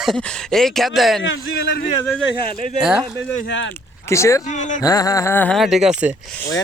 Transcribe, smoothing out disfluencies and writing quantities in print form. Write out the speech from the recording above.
এই খেত দেন। হ্যাঁ? কিসের? হ্যাঁ হ্যাঁ হ্যাঁ হ্যাঁ, ঠিক আছে।